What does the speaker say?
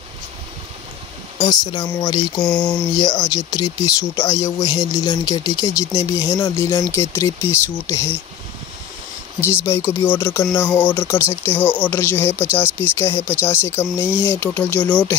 अस्सलामुअलैकुम, ये आज 3 पीस सूट आए हुए हैं लीलन के, ठीक है। जितने भी हैं ना लीलन के 3 पीस सूट है। जिस भाई को भी ऑर्डर करना हो ऑर्डर कर सकते हो। ऑर्डर जो है 50 पीस का है, 50 से कम नहीं है। टोटल जो लोट।